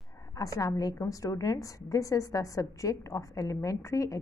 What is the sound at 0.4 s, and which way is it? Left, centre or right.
A woman's voice, left.